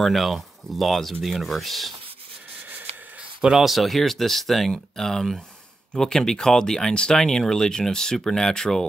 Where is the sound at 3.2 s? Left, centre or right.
Centre.